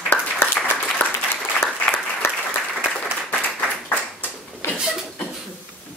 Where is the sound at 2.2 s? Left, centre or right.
Left.